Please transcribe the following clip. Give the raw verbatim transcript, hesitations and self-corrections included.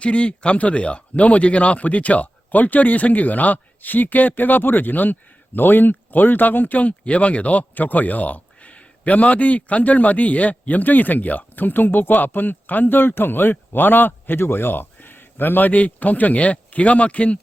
질이 감소되어 넘어지거나 부딪혀 골절이 생기거나 쉽게 뼈가 부러지는 노인 골다공증 예방에도 좋고요. 뼈마디 관절마디에 염증이 생겨 퉁퉁 붓고 아픈 관절통을 완화해주고요. 뼈마디 통증에 기가 막힌